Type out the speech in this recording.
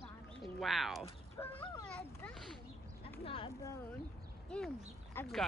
Wow. That's not a bone.